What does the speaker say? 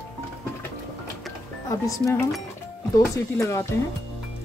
अब इसमें हम 2 सीटी लगाते हैं।